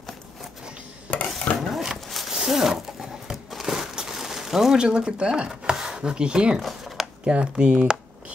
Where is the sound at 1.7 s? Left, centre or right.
Centre.